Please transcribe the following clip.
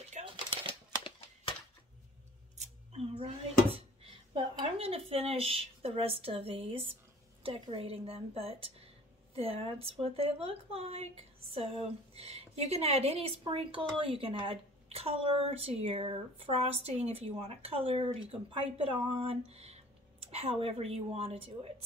We go. All right. Well, I'm going to finish the rest of these, decorating them, but that's what they look like. So you can add any sprinkle, you can add color to your frosting if you want it colored, you can pipe it on, however you want to do it.